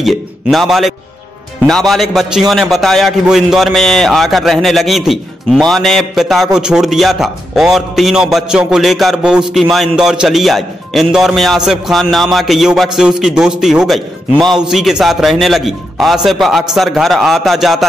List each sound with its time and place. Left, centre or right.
0.0 s a man's voice: centre